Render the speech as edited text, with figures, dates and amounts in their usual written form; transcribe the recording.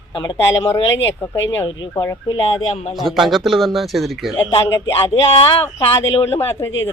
നമ്മുടെ തലമുറകളെ ഞെക്കൊക്കെ കഴിഞ്ഞാൽ ഒരു കുഴപ്പമില്ലാതെ അമ്മ അത് തങ്കത്തിൽ തന്നെ ചെയ്തിരിക്കുകയാണ്. തങ്കത്തി അത് ആ കാതൽ കൊണ്ട് മാത്രമേ ചെയ്തിട്ടുള്ളൂ.